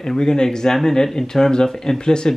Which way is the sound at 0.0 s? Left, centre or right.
Centre.